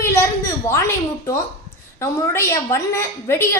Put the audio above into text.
இருந்து வானை முட்டும் நம்மளுடைய வண்ண வெடிகள்.